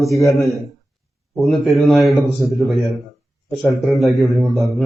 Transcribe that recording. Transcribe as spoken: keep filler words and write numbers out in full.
താമസിക്കാരനാണ് ഞാൻ. ഒന്ന്, തെരുവ് നായകളുടെ പ്രശ്നത്തിന് പരിഹാരം, ഷെൽട്ടർ ഉണ്ടാക്കി എവിടെയും കൊണ്ടാക്കുന്നത്.